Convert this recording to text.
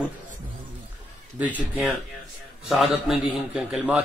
بیٚیہِ چھِ کینٛہہ سعادت مندی ہٕنٛدۍ کینٛہہ کلمات۔